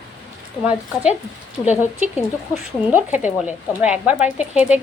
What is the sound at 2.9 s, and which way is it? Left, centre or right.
A woman's voice, centre.